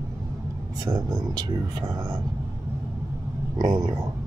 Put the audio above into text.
725 manual.